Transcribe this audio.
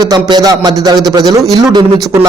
క్రితం పేద మధ్యతరగతి ప్రజలు ఇల్లు నిర్మించుకున్న.